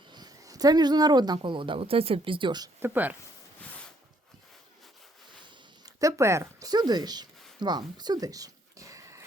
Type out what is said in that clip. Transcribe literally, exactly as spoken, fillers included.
Це міжнародна колода. Оце це піздьош. Тепер. Тепер сюди ж. Вам, сюди ж.